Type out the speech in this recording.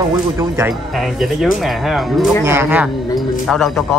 Quý cô chú anh chị. Hàng chị nó dướng nè thấy không? Dướng gốc nha ha. Đâu đâu cho coi.